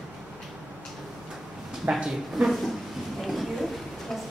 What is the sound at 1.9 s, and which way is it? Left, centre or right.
Speech, centre.